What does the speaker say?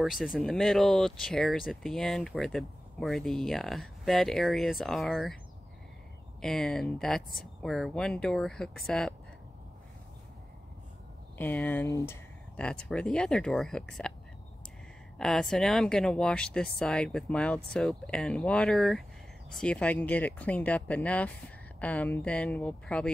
Horses in the middle, chairs at the end where the bed areas are, and that's where one door hooks up, and that's where the other door hooks up. So now I'm going to wash this side with mild soap and water, see if I can get it cleaned up enough. Then we'll probably